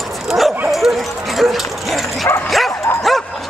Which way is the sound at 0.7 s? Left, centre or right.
Centre.